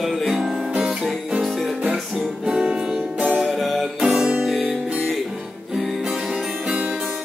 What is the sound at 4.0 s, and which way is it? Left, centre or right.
Music, centre.